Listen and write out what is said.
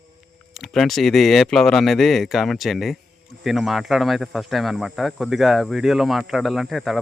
Friends, ఇది ఏ flower అనేది comment చేయండి. తిను మాట్లాడడం అయితే ఫస్ట్ టైం అనమాట. కొద్దిగా వీడియోలో మాట్లాడాలంటే.